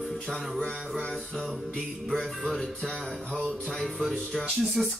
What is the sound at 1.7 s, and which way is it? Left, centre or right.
Music, centre.